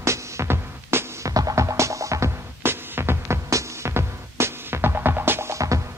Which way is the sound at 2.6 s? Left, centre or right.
Right.